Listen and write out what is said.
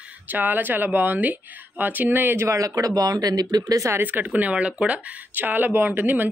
చాలా చాలా బాగుంది. చిన్న ఏజ్ వాళ్ళకు కూడా బాగుంటుంది. ఇప్పుడు ఇప్పుడే శారీస్ కట్టుకునే వాళ్ళకు కూడా చాలా బాగుంటుంది. మంచి.